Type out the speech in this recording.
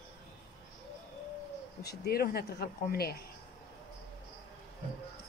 واش ديروا هنا؟ تغلقوا مليح.